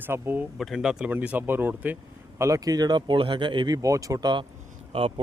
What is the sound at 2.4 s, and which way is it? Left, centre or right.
Speech, right.